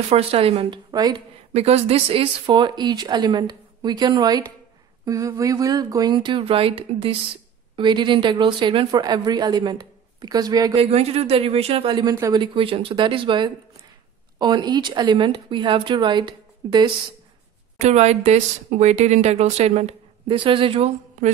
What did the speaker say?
First element, right? Because this is for each element. We can write, we will going to write this weighted integral statement for every element, because we are going to do the derivation of element level equation. So that is why on each element we have to write this weighted integral statement. This residual.